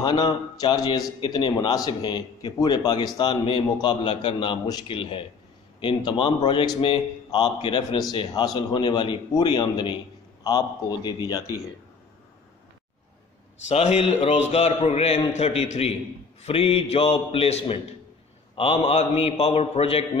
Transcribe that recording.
माहाना charges इतने मुनासिब हैं कि पूरे पाकिस्तान में मुकाबला करना मुश्किल है। इन तमाम प्रोजेक्ट्स में आपके रेफरेंस से हासिल होने वाली पूरी आमदनी आपको दे दी जाती है। साहिल रोज़गार programme 33 free job placement, आम आदमी पावर प्रोजेक्ट।